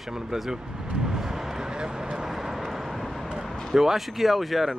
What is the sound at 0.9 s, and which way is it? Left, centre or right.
Vehicle, centre.